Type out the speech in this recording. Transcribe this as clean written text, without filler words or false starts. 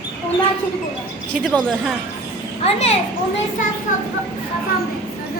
Onlar kedi balığı. Kedi balığı ha. Anne, onları sen sazan.